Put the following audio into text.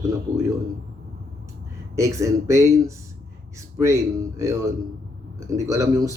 Ito na po yun. Aches and pains, sprain, ayun. Hindi ko alam yung